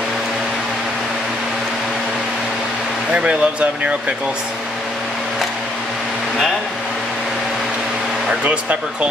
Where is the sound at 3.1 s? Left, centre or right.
Right.